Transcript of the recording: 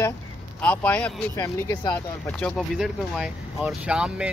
आप आएँ अपनी फैमिली के साथ और बच्चों को विज़िट करवाएं और शाम में।